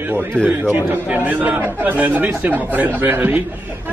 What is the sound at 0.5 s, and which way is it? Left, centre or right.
A man's voice, right.